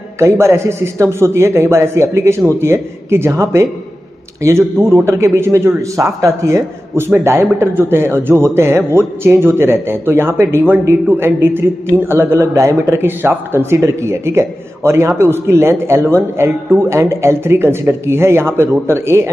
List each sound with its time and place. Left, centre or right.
0.2 s a man's voice: right
7.5 s a man's voice: right